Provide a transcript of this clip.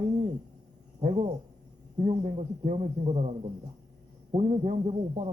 대거 등용된 것이 계엄의 증거다라는 겁니다. 본인은 계엄 제보 못 받았.